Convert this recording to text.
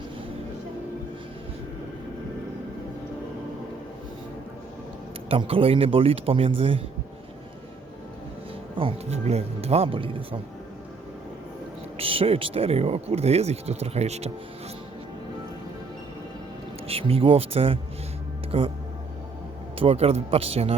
Tam kolejny bolid pomiędzy. O, to w ogóle dwa bolidy są. Trzy, cztery, o kurde, jest ich tu trochę jeszcze. Śmigłowce. Tylko tu akurat patrzcie, na